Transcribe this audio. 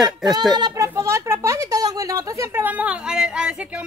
Todo el propósito, don Will. Nosotros siempre vamos a decir que vamos.